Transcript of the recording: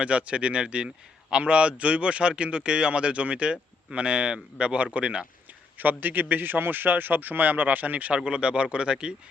যাচ্ছে দিনের দিন। আমরা জৈব সার কিন্তু কেউই আমাদের জমিতে মানে ব্যবহার করি না। সবথেকে বেশি সমস্যা, সব সময় আমরা রাসায়নিক সারগুলো ব্যবহার করে থাকি।